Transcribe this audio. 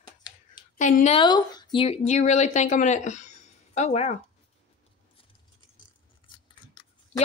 And no, you really think I'm gonna... Oh, wow.